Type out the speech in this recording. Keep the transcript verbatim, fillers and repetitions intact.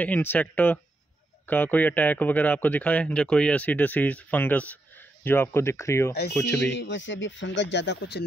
Insect का कोई attack वगैरह आपको दिखा है या कोई ऐसी डिसीज, फंगस जो आपको दिख रही हो कुछ भी? वैसे अभी फंगस ज़्यादा कुछ।